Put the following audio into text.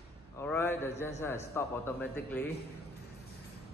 Alright, the genset has stopped automatically.